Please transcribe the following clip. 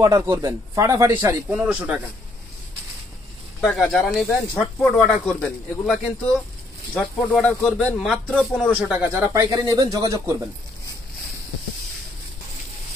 Order করবেন। ফাটাফাটি শাড়ি 1500 টাকা। যারা নেবেন ঝটপট অর্ডার করবেন, এগুলা কিন্তু ঝটপট অর্ডার করবেন, মাত্র 1500 টাকা। যারা পাইকারি নেবেন যোগাযোগ করবেন।